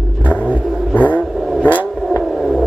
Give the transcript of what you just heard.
(no speech)